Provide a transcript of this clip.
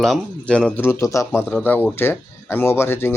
যেন দ্রুত তাপমাত্রাটা ওঠে। আমি ওভারহিটিং।